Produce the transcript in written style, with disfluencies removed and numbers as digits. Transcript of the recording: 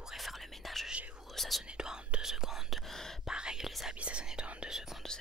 Pourrez faire le ménage chez vous, ça se nettoie en 2 secondes. Pareil, les habits, ça se nettoie en 2 secondes.